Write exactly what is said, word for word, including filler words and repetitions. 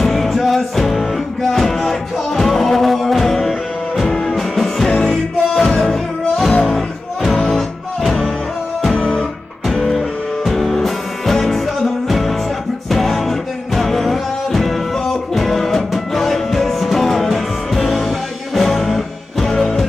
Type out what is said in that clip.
Just you got my car. City boys are always want more. Fake Southern roots and pretend that they never had folklore. Like this chorus, little Maggie Warner,